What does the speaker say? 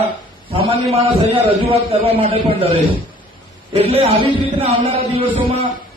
સામાન્ય માણસ અહીંયા રજૂઆત કરવા માટે પણ ડરે છે. એટલે આવી જ રીતના આવનારા દિવસોમાં.